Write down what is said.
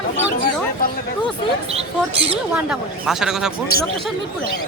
402643188। বাসাটা কোথায় আপু? লোকেশন মিরপুরে।